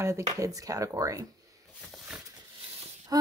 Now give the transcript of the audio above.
Out of the kids category.